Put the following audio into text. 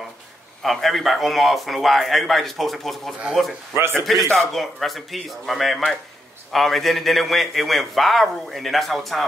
Everybody, Omar from the Y, everybody just posting, posting, posting, posting. The picture Rest in peace. started going, rest in peace, my man Mike. And then it went viral, and then that's how Tom.